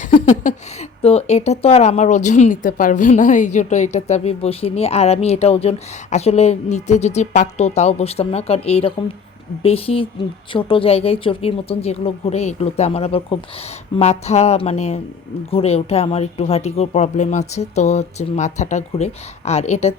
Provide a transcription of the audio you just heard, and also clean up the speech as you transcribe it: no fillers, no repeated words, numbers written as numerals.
তো এটা তো আর আমার ওজন নিতে পারবে না, এই জন্য এটাতে আমি বসিনি। আর আমি এটা ওজন আসলে নিতে যদি পারতো তাও বসতাম না, কারণ এইরকম বেশি ছোট জায়গায় চরকির মতন যেগুলো ঘুরে এগুলোতে আমার আবার খুব মাথা মানে ঘুরে ওঠে, আমার একটু ভার্টিগো প্রবলেম আছে, তো হচ্ছে মাথাটা ঘুরে। আর এটা